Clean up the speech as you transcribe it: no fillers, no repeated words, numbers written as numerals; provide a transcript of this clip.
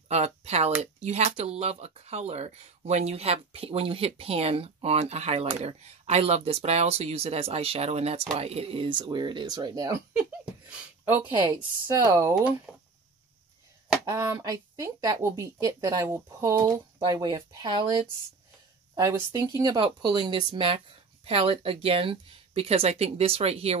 palette. You have to love a color when you hit pan on a highlighter. I love this, but I also use it as eyeshadow, and that's why it is where it is right now. Okay, so I think that will be it that I will pull by way of palettes. I was thinking about pulling this MAC palette again because I think this right here